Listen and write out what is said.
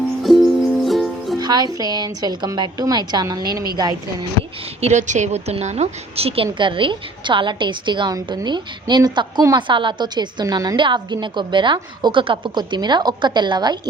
Hi friends, welcome back to my channel. నేను మీ గాయత్రి అండి. ఈరోజు చేయబోతున్నాను చికెన్ కర్రీ. చాలా టేస్టీగా ఉంటుంది. నేను తక్కువ మసాలాతో చేస్తున్నానండి. హాఫ్ గిన్నె కొబ్బరి, ఒక కప్పు కొత్తిమీర, ఒక్క తెల్లవాయి.